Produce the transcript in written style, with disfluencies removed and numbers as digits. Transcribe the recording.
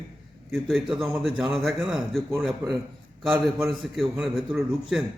কিন্তু এটা তো আমাদের জানা থাকে না যে কোন কার রেফারেন্সে কে ওখানে ভেতরে ঢুকছেন।